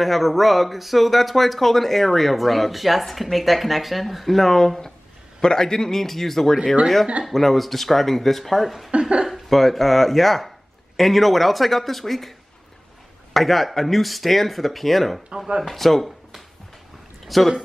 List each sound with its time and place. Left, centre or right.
0.0 s a man's voice: centre
15.3 s speech: centre
15.6 s speech: centre
17.3 s speech: centre